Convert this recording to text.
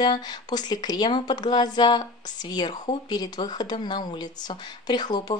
После крема под глаза сверху перед выходом на улицу. Прихлопываю.